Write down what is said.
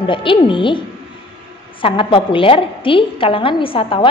Ini sangat populer di kalangan wisatawan.